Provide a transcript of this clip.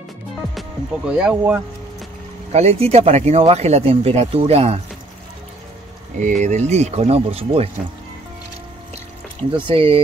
Un poco de agua calentita para que no baje la temperatura del disco, ¿no? Por supuesto. Entonces.